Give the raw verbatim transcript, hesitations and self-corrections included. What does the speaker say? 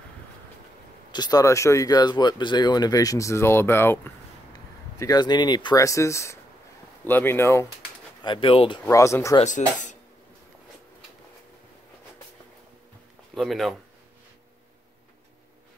Just thought I'd show you guys what Buzego Innovations is all about. If you guys need any presses, let me know. I build rosin presses. Let me know.